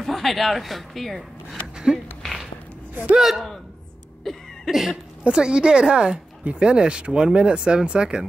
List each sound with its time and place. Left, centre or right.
0.0 s speech: centre
2.9 s a man's voice: right
3.2 s a man's voice: centre
4.2 s cough: centre
5.3 s speech: centre